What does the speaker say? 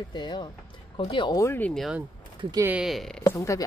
때요. 거기에 어울리면 그게 정답이.